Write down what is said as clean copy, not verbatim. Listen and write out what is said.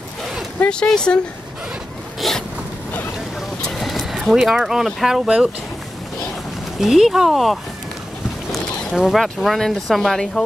There's Jason. We are on a paddle boat. Yeehaw! And we're about to run into somebody.